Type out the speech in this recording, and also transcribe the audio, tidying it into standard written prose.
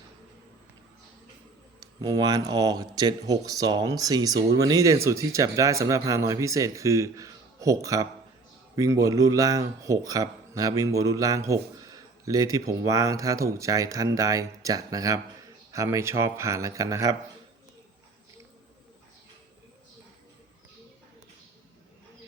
เมื่อวานออก 76240 วันนี้เด่นสุดที่จับได้สำหรับฮานอยพิเศษคือ 6 ครับ วิ่งบนรุ่นล่าง 6 ครับนะครับวิ่งบนรุ่นล่าง 6 เลขที่ผมวางถ้าถูกใจท่านใดจัดนะครับ ถ้าไม่ชอบผ่านแล้วกันนะครับ